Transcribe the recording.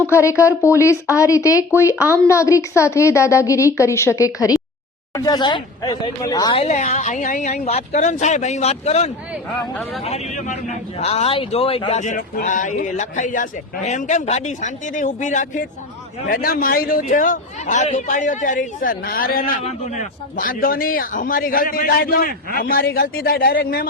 ખરેખર પોલીસ આ રીતે કોઈ આમ નાગરિક સાથે દાદાગીરી કરી શકે ખરી? છે સાહેબ? હા, એટલે અહીં વાત કરો ને સાહેબ, અહીં વાત કરો ને. હા, એ જોવાઈ જશે. હા, એ લખાઈ જશે. એમ કેમ ગાડી શાંતિથી ઊભી રાખી? મેડમ, માર્યું છે હો. હાથ ઉપાડ્યો છે રીતસર. ના રે ના, વાંધો નહીં. અમારી ગલતી થાય તો, અમારી ગલતી થાય ડાયરેક્ટ મેમ.